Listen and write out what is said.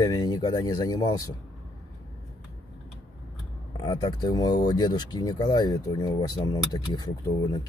Никогда не занимался. А так-то у моего дедушки в Николаеве, то у него в основном такие фруктовые.